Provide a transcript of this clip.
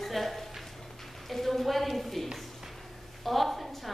That at the wedding feast, oftentimes.